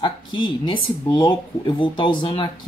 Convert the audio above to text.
Aqui, nesse bloco, eu vou estar usando aqui.